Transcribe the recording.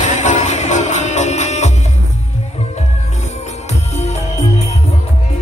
(no speech)